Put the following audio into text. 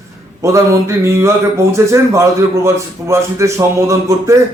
প্রধানমন্ত্রী নিউ ইয়র্কে পৌঁছেছেন ভারতীয় প্রবাসীদের সম্বোধন করতে।